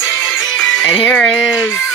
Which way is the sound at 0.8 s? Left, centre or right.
Centre.